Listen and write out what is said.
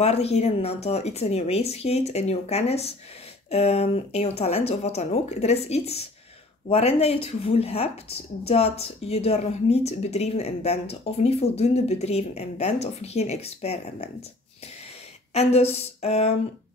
Vaardigheden, een aantal iets in je wijsheid, in jouw kennis, in jouw talent of wat dan ook. Er is iets waarin dat je het gevoel hebt dat je daar nog niet bedreven in bent, of niet voldoende bedreven in bent, of geen expert in bent. En dus